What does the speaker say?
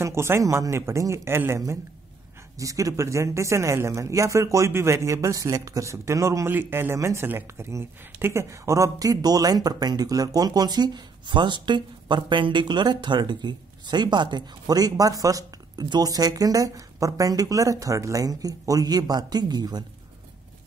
Cosine मानने पड़ेंगे LMN, जिसकी रिप्रेजेंटेशन LMN, या फिर कोई भी वेरिएबल सिलेक्ट कर सकते हो, normally LMN select करेंगे, ठीक है। और अब थी दो लाइन परपेंडिकुलर, कौन कौन सी, फर्स्ट परपेंडिकुलर है थर्ड की, सही बात है, और एक बार फर्स्ट जो सेकंड है परपेंडिकुलर है थर्ड लाइन की, और ये बात थी गिवन।